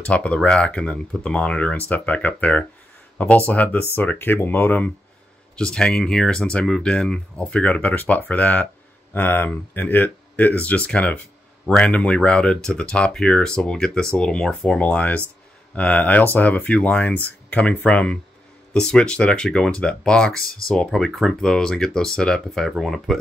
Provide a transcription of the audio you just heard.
Top of the rack and then put the monitor and stuff back up there. I've also had this sort of cable modem just hanging here since I moved in. I'll figure out a better spot for that. And it is just kind of randomly routed to the top here, so we'll get this a little more formalized. I also have a few lines coming from the switch that actually go into that box, so I'll probably crimp those and get those set up if I ever want to put